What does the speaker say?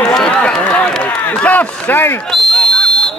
It's offside!